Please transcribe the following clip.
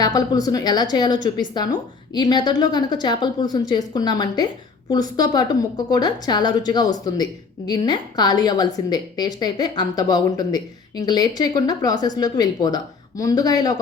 చేపల పులుసును ఎలా చేయాలో చూపిస్తాను. ఈ మెథడ్లో కనుక చేపల పులుసును చేసుకున్నామంటే పులుసుతో పాటు ముక్క కూడా చాలా రుచిగా వస్తుంది. గిన్నె ఖాళీ అవ్వాల్సిందే, టేస్ట్ అయితే అంత బాగుంటుంది. ఇంక లేట్ చేయకుండా ప్రాసెస్లోకి వెళ్ళిపోదాం. ముందుగా ఇలా ఒక